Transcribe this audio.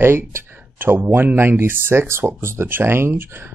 to 196. What was the change?